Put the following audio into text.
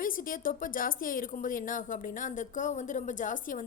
ஒபேசிட்டியாக தொப்பை ஜாஸ்தியாக இருக்கும்போது என்ன ஆகும் அப்படின்னா அந்த கர்வ் வந்து ரொம்ப ஜாஸ்தியாக வந்து.